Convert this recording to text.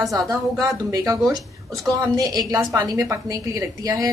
ज़्यादा होगा दुम्बे का गोश्त, उसको हमने एक गिलास पानी में पकने के लिए रख दिया है।